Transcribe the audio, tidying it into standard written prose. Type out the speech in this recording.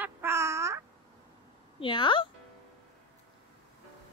Yeah?